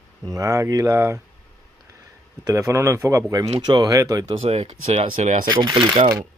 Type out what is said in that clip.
Un águila. El teléfono no enfoca porque hay muchos objetos, entonces se le hace complicado.